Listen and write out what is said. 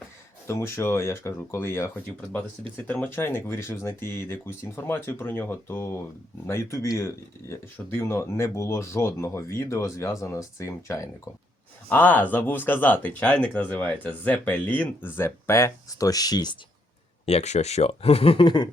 Тому що, я ж кажу, коли я хотів придбати собі цей термочайник, вирішив знайти якусь інформацію про нього, то на Ютубі, що дивно, не було жодного відео, зв'язаного з цим чайником. А, забув сказати, чайник називається Zeppelin ZP106. Якщо що.